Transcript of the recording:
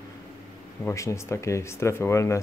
Właśnie z takiej strefy wellness.